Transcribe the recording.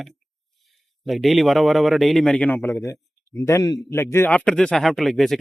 Like daily வர வர வர daily மெரிக்கணும் பழகுது. Then like this, after this I have to like basically.